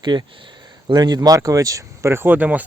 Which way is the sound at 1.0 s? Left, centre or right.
Right.